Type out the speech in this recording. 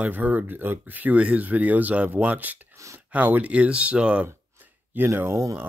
I've heard a few of his videos. I've watched how it is, you know,